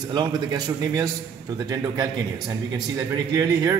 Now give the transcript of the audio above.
Along with the gastrocnemius to the tendocalcaneus, and we can see that very clearly here.